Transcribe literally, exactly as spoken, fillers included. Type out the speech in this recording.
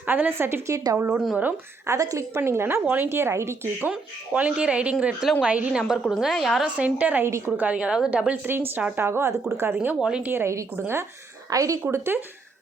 அதில் சர்டிஃபிகேட் டவுன்லோடுன்னு வரும். அதை கிளிக் பண்ணிங்களன்னா வாலண்டியர் ஐடி கேட்கும். வாலண்டியர் ஐடிங்கிற இடத்துல உங்கள் ஐடி நம்பர் கொடுங்க. யாரும் சென்டர் ஐடி கொடுக்காதீங்க. அதாவது டபுள் த்ரீன்னு ஸ்டார்ட் ஆகும், அது கொடுக்காதீங்க. வாலண்டியர் ஐடி கொடுங்க. ஐடி கொடுத்து.